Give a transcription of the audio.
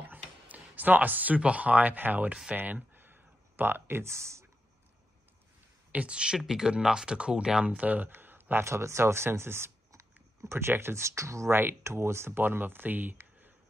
It's not a super high powered fan, but it should be good enough to cool down the laptop itself, since it's projected straight towards the bottom of the